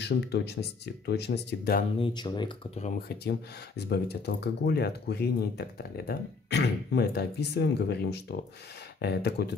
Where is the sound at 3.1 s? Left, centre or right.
Left.